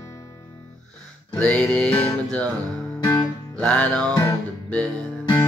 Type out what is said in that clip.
Lady Madonna, lying on the bed.